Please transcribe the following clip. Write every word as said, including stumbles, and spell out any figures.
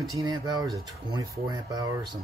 Seventeen amp hours or twenty-four amp hours, something.